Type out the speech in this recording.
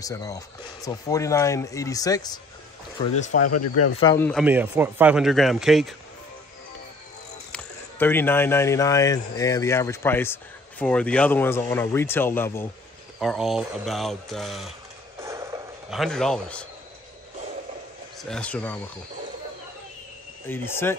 Off. So $49.86 for this 500 gram fountain. I mean, a 500 gram cake. $39.99, and the average price for the other ones on a retail level are all about $100. It's astronomical. 86.